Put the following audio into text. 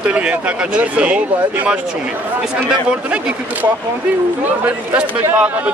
Ենթակա չի լինի, իմաստ չունի։ Իսկ այնտեղ որ դնենք, ինքը կպահպանվի ու ըստ մեր քաղաքապետության։